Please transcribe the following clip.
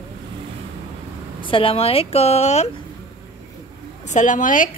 Assalamualaikum. Assalamualaikum.